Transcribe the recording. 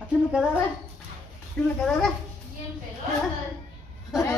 Aquí me quedé, ¿ve? Aquí me quedé, ¿ve? Bien pelota.